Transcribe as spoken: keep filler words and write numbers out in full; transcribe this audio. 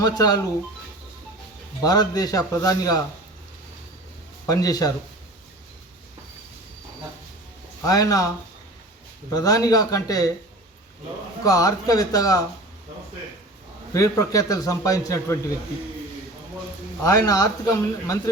సంవత్సరాలు భారతదేశ ప్రధానిగా పనిచేశారు. ఆయన ప్రధానిగా కంటే ఒక ఆర్థికవేత్తగా పేరు ప్రఖ్యాతలు సంపాదించినటువంటి వ్యక్తి. ఆయన ఆర్థిక మంత్రి.